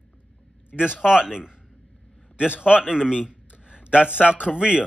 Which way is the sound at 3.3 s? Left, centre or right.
Right.